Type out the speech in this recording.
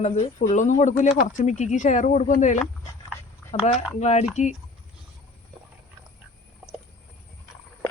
ഫുള്ളൊന്നും കൊടുക്കില്ല, കുറച്ച് മിക്കിക്ക് ഷെയർ കൊടുക്കും എന്തായാലും. അപ്പോൾ ഗ്ലാഡിക്ക്.